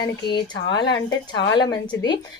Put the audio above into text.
దానికి చాలా అంటే చాలా మంచిది.